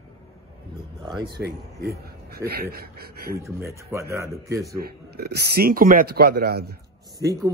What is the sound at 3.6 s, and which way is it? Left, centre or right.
Speech, centre.